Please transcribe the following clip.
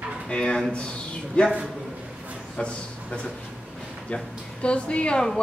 And yeah, that's it. Yeah. Does the